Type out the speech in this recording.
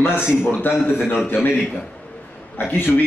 Más importantes de Norteamérica. Aquí se ubica.